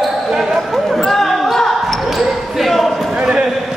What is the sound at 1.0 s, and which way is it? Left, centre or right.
Basketball bounce, centre.